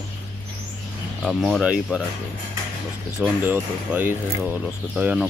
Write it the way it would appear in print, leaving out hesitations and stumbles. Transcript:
amor ahí para que los que son de otros países o los que todavía no